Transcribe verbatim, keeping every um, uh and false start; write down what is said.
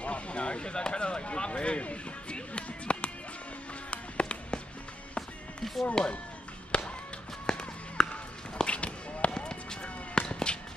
Because I try to like pop it in. Four one.